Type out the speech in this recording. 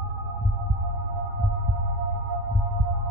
(no speech)